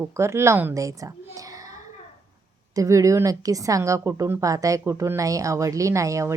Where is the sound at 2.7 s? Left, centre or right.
Right.